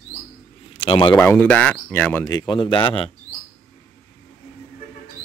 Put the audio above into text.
Rồi mời các bạn uống nước đá, nhà mình thì có nước đá thôi.